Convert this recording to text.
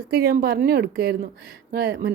ഒക്കെ ഞാൻ പറഞ്ഞു കൊടുക്കുമായിരുന്നു.